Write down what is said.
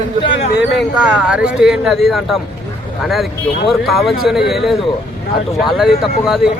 అని చెప్పి మేమే ఇంకా అరెస్ట్ చేయండి అది ఇది అంటాం. కానీ అది ఎవరు కావాల్సిన చేయలేదు. అటు వాళ్ళది తప్పు కాదు.